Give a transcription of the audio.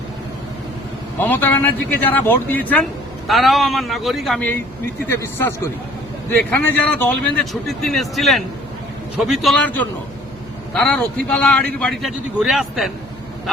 মমতা ব্যানার্জিকে যারা ভোট দিয়েছেন তারাও আমার নাগরিক, আমি এই নীতিতে বিশ্বাস করি। কিন্তু এখানে যারা দল বেঁধে ছুটির দিন এসেছিলেন ছবি তোলার জন্য, তারা রথিবালা আড়ির বাড়িটা যদি ঘুরে আসতেন।